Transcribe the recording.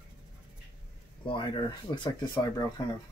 Wider. It looks like this eyebrow kind of